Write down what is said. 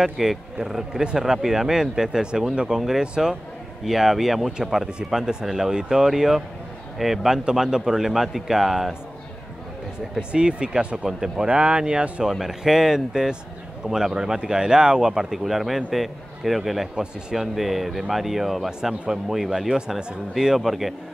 Que crece rápidamente. Este es el segundo Congreso y había muchos participantes en el auditorio. Van tomando problemáticas específicas o contemporáneas o emergentes, como la problemática del agua particularmente. Creo que la exposición de Mario Bazán fue muy valiosa en ese sentido porque